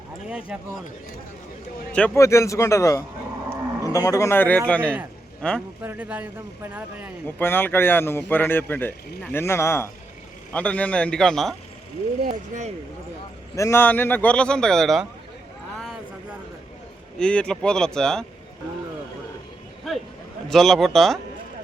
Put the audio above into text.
చెప్పు, తెలుసుకుంటారు. ఇంత మటుకున్నాయి రేట్లని. ఆ? 32 బ్యాగ్, 34 కడిగాను. 34 కడిగా నువ్వు 32 చెప్పింటే. నిన్ననా? అంటే నిన్న ఇంటికాడనా? నిన్న గొర్రెల సంత కదా ఈడ? ఈ ఇట్లా పూతలు వచ్చాయా? జొల్ల పుట్ట.